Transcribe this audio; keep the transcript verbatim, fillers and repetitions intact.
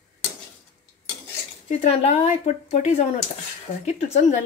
चित्रान लायक पटपटी जावन वता. कितू चंद.